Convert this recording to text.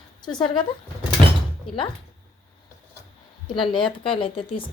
చూసారు కదా, ఇలా ఇలా లేతకాయలు అయితే.